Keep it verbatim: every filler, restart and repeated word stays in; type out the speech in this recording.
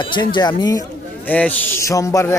পাচ্ছেন যে আমি সোমবার।